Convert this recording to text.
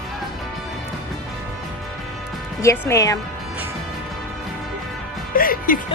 Yes, ma'am.